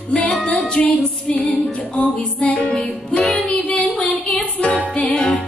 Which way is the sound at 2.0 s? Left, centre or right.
Left.